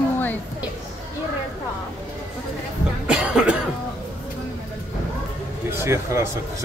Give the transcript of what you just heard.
Мой. In realtà potresti anche, secondo me. Die Seegras wat.